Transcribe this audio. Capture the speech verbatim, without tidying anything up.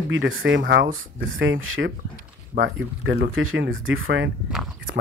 Be the same house, the same shape, but if the location is different, it might.